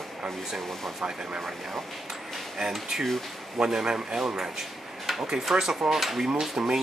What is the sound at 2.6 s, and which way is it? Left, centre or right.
Speech, centre.